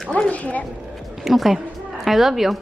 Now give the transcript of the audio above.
I want to hit. Okay. I love you.